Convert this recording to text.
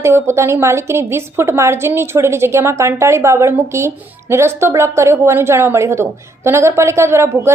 તેઓએ પોતાની માલિકીની 20 ફૂટ માર્જિનની છોડેલી જગ્યામાં કાંટાળી બાવળ મૂકી રસ્તો બ્લોક કર્યો હોવાનું જાણવા મળ્યું હતું. તો નગરપાલિકા દ્વારા ભૂગર્ભ